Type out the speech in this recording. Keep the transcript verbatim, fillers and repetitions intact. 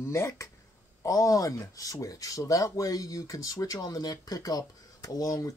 Neck on switch. So that way you can switch on the neck pickup along with